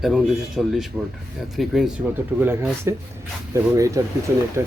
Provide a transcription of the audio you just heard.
এবং 240 volt. Frequency কতটুকু লেখা আছে এবং এইটার পিছনে একটা।